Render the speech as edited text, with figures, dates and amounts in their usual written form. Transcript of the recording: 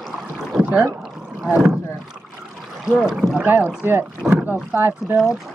Sure? Sure. Sure. Okay, let's do it. We'll go 5 to build.